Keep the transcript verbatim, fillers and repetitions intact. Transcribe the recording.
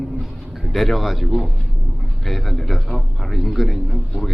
그 내려가지고 배에서 내려서 바로 인근에 있는 모르겠.